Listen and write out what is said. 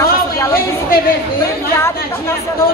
Cachaça de Alambique, premiada internacionalmente.